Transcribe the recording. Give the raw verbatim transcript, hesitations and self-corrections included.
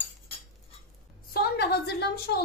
Sonra hazırlamış olduğum